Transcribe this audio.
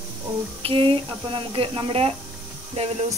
Okay, അപ്പോൾ നമുക്ക് നമ്മുടെ ലെവലോസ്.